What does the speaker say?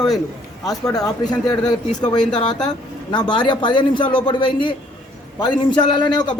Hospital operation theatre దగ్గర తీసుకుపోయిన తర్వాత నా భార్య 15 నిమిషాలు లోపలికి పోయింది. 10 నిమిషాలలోనే ఒక